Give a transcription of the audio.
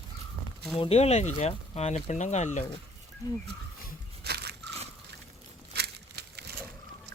മുടി വളരില്ല, ആനപ്പിണ്ടം കാലിലാവും.